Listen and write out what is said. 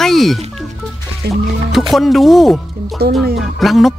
เต็มเลย ทุกคนดู เต็มต้นเลยอะ รังนก